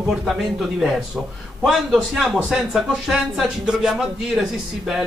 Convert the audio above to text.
Comportamento diverso. Quando siamo senza coscienza ci troviamo a dire sì, bello.